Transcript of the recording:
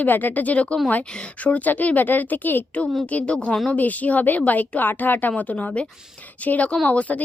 ব্যাটারটা যেরকম হয় সরু চাকলির ব্যাটারের থেকে একটু কিন্তু ঘন বেশি হবে বা একটু আঠা আঠা মতন হবে, সেই রকম অবস্থাতে।